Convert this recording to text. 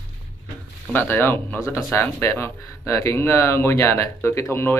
Các bạn thấy không? Nó rất là sáng, đẹp không? Đây, cái ngôi nhà này, rồi cái thông Noel.